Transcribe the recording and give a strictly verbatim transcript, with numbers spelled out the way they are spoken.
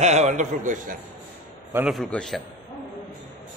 Wonderful question, wonderful question.